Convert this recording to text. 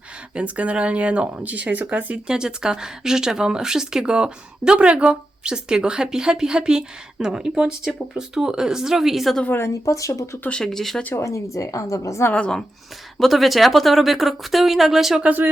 Więc generalnie, no, dzisiaj z okazji Dnia Dziecka życzę Wam wszystkiego dobrego, wszystkiego happy, happy, happy. No i bądźcie po prostu zdrowi i zadowoleni. Patrzę, bo tu to się gdzieś leciał, a nie widzę. A, dobra, znalazłam. Bo to wiecie, ja potem robię krok w tył i nagle się okazuje,